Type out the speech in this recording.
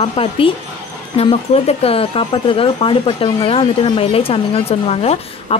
காப்பாற்றி நம்ம குலத்தை காப்பாற்றுறதுக்காக பாடுபட்டவங்க தான் வந்துட்டு நம்ம எல்லைச்சாமிங்கன்னு சொல்லுவாங்க.